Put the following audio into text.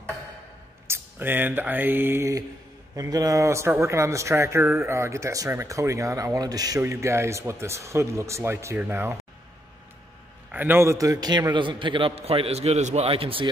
And I am gonna start working on this tractor, get that ceramic coating on. I wanted to show you guys what this hood looks like here now. I know that the camera doesn't pick it up quite as good as what I can see.